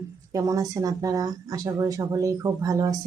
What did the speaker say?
কেমন আছেন আপনারা? আশা করি সকলেই খুব ভালো আছেন।